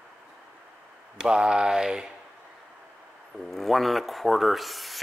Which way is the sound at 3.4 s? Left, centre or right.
Centre.